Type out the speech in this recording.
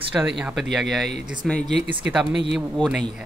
Extra यहाँ पे दिया गया है, जिसमें ये इस किताब में ये वो नहीं है।